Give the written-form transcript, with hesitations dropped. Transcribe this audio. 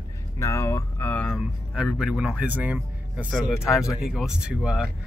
Now everybody will know his name instead of the times when he goes to.